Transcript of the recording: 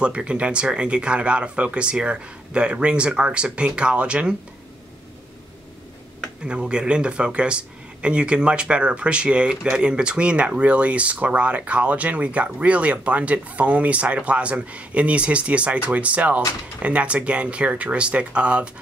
Flip your condenser and get kind of out of focus here. The rings and arcs of pink collagen. And then we'll get it into focus. And you can much better appreciate that in between that really sclerotic collagen, we've got really abundant foamy cytoplasm in these histiocytoid cells. And that's again characteristic of